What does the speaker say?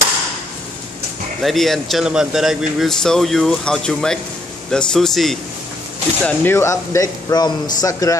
Ladies and gentlemen, today we will show you how to make the sushi. It's a new update from Sakura.